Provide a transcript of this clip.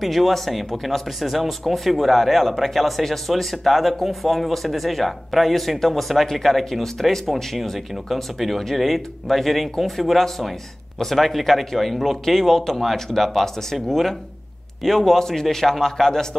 Pediu a senha, porque nós precisamos configurar ela para que ela seja solicitada conforme você desejar. Para isso, então, você vai clicar aqui nos três pontinhos aqui no canto superior direito, vai vir em configurações. Você vai clicar aqui, ó, em bloqueio automático da pasta segura, e eu gosto de deixar marcada esta